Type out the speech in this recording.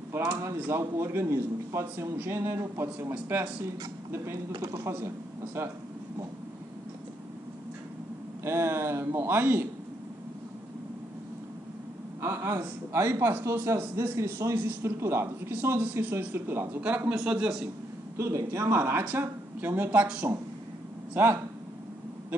Para analisar o organismo, que pode ser um gênero, pode ser uma espécie, depende do que eu estou fazendo, tá certo? Bom, aí passou-se as descrições estruturadas. O que são as descrições estruturadas? O cara começou a dizer assim: tudo bem, tem a Marattia, que é o meu taxon, certo?